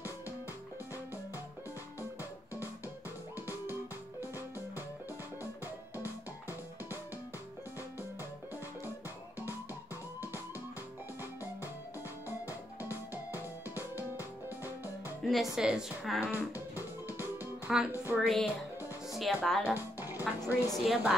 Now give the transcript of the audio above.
And this is Humphrey Ciabatta. Humphrey Ciabatta.